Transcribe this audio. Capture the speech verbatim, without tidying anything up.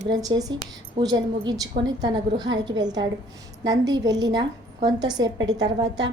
శుభ్రం చేసి పూజను ముగించుకొని తన గృహానికి వెళ్తాడు. నంది వెళ్ళిన కొంతసేపటి తర్వాత.